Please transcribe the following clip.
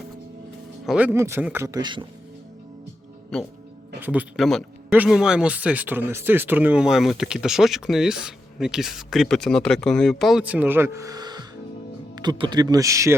Але я думаю, це не критично. Ну, особисто для мене. Що ж ми маємо з цієї сторони? З цієї сторони ми маємо такий дашочок навіс, який кріпиться на трекінговій палиці. На жаль, тут потрібно ще